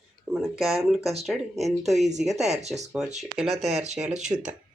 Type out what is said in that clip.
మన caramel custard ఎంతో ఈజీగా తయారు చేసుకోవచ్చు. ఎలా తయారు చేయాలో చూద్దాం.